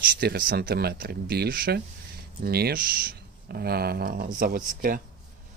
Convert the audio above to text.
4 см більше, ніж заводське.